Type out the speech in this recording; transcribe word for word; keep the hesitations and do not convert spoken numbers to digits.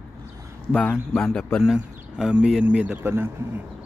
បានបានតែប៉ុណ្្នឹងមានមានតែប៉ុណ្្នឹង។